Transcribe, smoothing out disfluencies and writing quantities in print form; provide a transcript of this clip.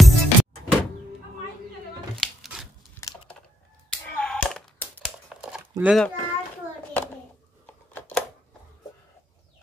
ले जा।